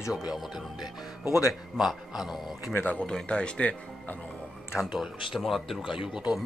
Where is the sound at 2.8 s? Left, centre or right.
Left.